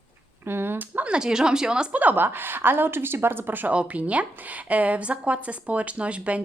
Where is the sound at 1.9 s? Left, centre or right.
Right.